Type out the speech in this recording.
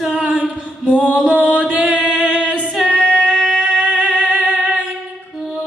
Молодесенька.